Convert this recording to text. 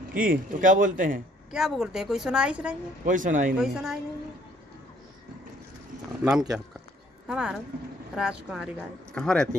की तो क्या बोलते हैं? क्या बोलते हैं, कोई सुनाई नहीं है। कोई सुनाई नहीं। कोई सुनाई नहीं है। नाम क्या है आपका? हमारा राजकुमारी बाई। कहाँ रहती हैं?